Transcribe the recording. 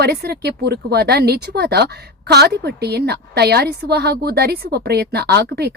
ಪರಿಸರಕ್ಕೆ ಪೂರಕವಾದ ನಿಜವಾದ ಖಾದಿ ಬಟ್ಟೆಯನ್ನ ತಯಾರಿಸುವ ಹಾಗೂ ಧರಿಸುವ ಪ್ರಯತ್ನ ಆಗಬೇಕಾಗಿದೆ.